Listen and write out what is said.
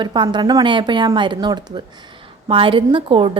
ഒരു 12 മണിയായപ്പോൾ ഞാൻ മരുന്ന് കൊടുത്തത്. മരുന്ന്.